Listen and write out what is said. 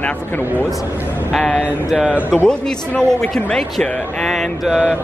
African Awards, and the world needs to know what we can make here. And